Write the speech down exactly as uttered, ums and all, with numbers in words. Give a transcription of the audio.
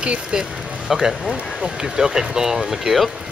קיפטה. אוקיי, קיפטה, אוקיי, כמו מכיר.